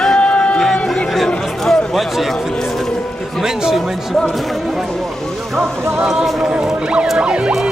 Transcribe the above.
Я йду, я просто бачу, як він менше і менше.